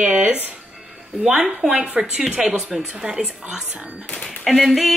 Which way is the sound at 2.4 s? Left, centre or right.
Centre.